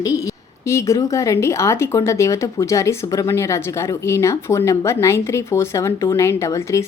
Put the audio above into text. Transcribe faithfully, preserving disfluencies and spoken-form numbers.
ఈ గురువు గారండి ఆదికొండ దేవత పూజారి సుబ్రహ్మణ్యరాజు గారు. ఈయన phone number nine three four seven two nine double three.